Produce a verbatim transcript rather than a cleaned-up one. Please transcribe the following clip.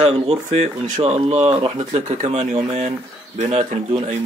الغرفة، وإن شاء الله راح نطلقها كمان يومين بيناتن بدون أي.